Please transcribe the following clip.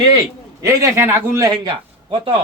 এই দেখেন আগুন লেহেঙ্গা কত?